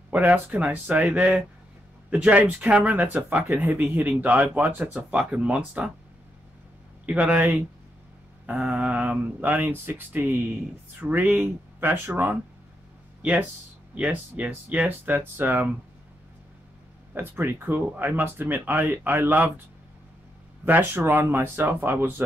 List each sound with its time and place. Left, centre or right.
0.1 s speech: centre
7.1 s speech: centre
13.9 s speech: centre
17.1 s speech: right
20.6 s speech: right